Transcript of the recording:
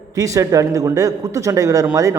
T-shirt அணிந்து கொண்டு குத்துச்சண்டை வீரர் மாதிரி.